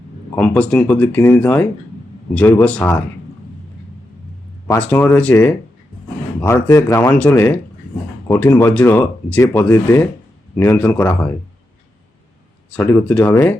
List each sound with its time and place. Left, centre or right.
0.3 s speech: centre
4.7 s speech: centre
12.7 s speech: centre